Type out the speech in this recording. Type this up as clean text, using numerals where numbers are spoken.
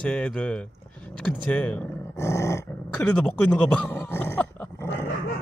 쟤 애들. 근데 쟤 그래도 먹고 있는 거 봐.